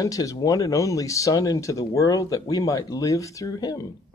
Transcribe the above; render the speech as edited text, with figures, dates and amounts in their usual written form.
His one and only Son into the world that we might live through him.